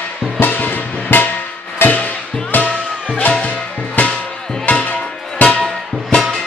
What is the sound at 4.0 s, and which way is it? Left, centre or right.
Music, left.